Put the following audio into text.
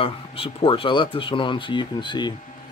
supports. I left this one on so you can see.